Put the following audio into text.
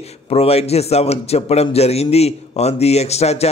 Provide చేస్తామని చెప్పడం జరిగింది. On the extra.